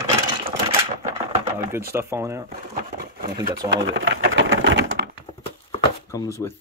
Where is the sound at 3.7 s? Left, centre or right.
Right.